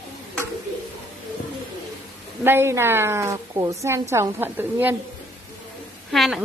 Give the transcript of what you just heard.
Đây là củ sen trồng thuận tự nhiên, 2 nặng.